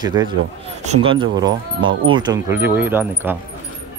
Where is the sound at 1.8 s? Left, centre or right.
Right.